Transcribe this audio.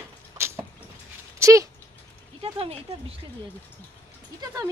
ছি। এটা তো আমি, এটা 20 টাকা দিয়ে দিচ্ছি। এটা তো আমি।